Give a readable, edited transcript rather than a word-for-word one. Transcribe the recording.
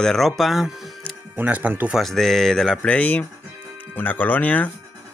De ropa, unas pantufas de la Play, una colonia.